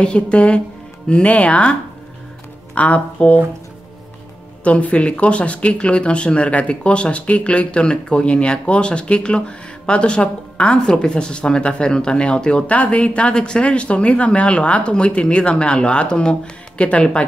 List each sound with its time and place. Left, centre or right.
0.0 s speech: left
4.6 s speech: left